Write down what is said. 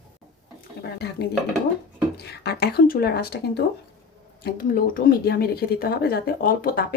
এবার আমি ঢাকনি দিয়ে দিব। আর এখন চুলার আঁচটা কিন্তু একদম লো টু মিডিয়ামে রেখে দিতে হবে, যাতে অল্প তাপে।